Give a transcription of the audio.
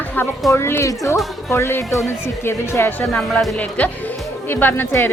അപ്പോൾ കൊള്ളിയിട്ട് ഒന്ന് ചിക്കിയതിന് ശേഷം നമ്മളതിലേക്ക് ഈ പറഞ്ഞ.